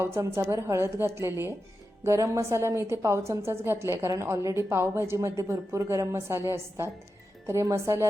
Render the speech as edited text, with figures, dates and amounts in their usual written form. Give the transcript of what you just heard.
चमचाभर हळद घातलेली आहे. गरम मसाला मी इथे पाव चमचाच घातला आहे, कारण ऑलरेडी पावभाजीमध्ये भरपूर गरम मसाले असतात. तर हे मसाले.